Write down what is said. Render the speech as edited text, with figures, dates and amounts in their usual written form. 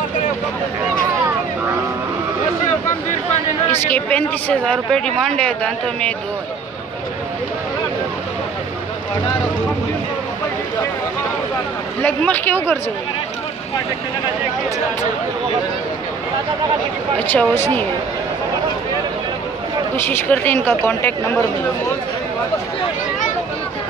इसके 35,000 रुपये डिमांड है, दांतों में दो है। लगमख क्यों कर। अच्छा वजनी है। कोशिश करते हैं इनका कांटेक्ट नंबर मिले।